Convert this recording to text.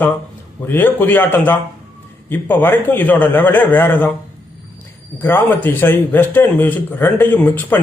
தான். ஒரே குதியாட்டம் தான். இப்போ வரைக்கும் இதோட லெவலே வேறு தான். கிராமத்து இசை, வெஸ்டர்ன் மியூசிக் ரெண்டையும் மிக்ஸ் பண்ணி.